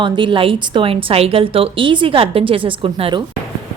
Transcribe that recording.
ఉంది. లైట్స్తో అండ్ సైగల్తో ఈజీగా అర్థం చేసేసుకుంటున్నారు.